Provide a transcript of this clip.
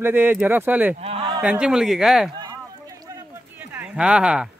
आपले ते झेरॉक्सवाले त्यांची मुलगी काय? हा हा.